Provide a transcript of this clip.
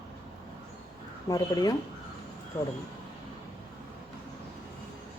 மறுபடியும் போடணும்.